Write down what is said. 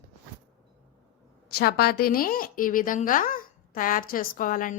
చపాతీని ఈ విధంగా తయారు చేసుకోవాలండి.